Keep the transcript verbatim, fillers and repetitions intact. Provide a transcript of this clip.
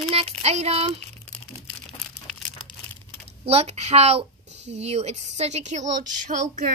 Next item. Look how cute. It's such a cute little choker.